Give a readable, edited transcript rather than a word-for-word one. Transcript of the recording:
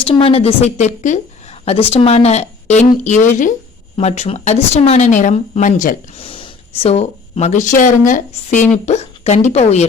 அதிர்ஷ்டமான திசை தெற்கு, அதிர்ஷ்டமான எண் 7 மற்றும் அதிர்ஷ்டமான நிறம் மஞ்சள். ஸோ மகிழ்ச்சியா இருங்க, சேமிப்பு கண்டிப்பாக உயரும்.